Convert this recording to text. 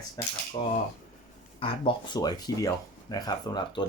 นะครับก็ art box สวยทีเดียวนะครับสำหรับตัว